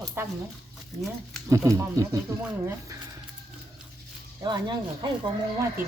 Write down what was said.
ตั้มไหมเนี่ยมันก็ม่อมไหมไปทุกมือไหม แต่ว่ายังกับใครก็มูมาที